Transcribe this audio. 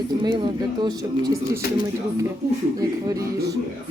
Мило для того, щоб частіше мити руки, як хворієш.